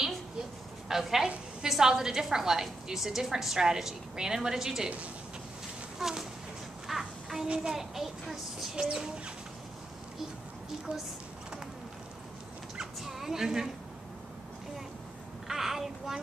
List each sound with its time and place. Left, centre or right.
0.8 s a woman's voice: centre
5.9 s a sound: centre
6.9 s child singing: centre
7.4 s a child's voice: right
7.7 s a woman's voice: centre
10.9 s a child's voice: right
12.7 s dog: centre
15.4 s child singing: centre